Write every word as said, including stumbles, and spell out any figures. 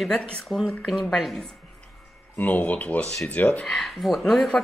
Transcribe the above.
Ребятки склонны к каннибализму. Ну вот у вас сидят. Вот, ну их.